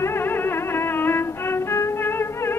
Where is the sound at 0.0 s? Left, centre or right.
Left.